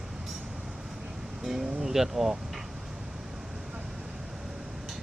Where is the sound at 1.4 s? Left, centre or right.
Centre.